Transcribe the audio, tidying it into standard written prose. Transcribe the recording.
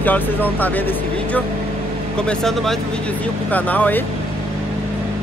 Que hora vocês vão estar vendo esse vídeo. Começando mais um videozinho pro canal aí.